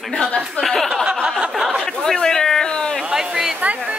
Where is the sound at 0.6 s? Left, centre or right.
Centre.